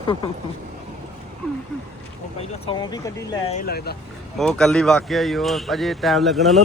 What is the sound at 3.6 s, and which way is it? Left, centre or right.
Speech, left.